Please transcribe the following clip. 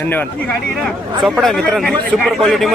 धन्यवाद. चोपडा आहे मित्रांनो, सुपर क्वालिटी.